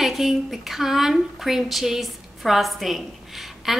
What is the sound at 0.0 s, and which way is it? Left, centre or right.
A woman's voice, centre.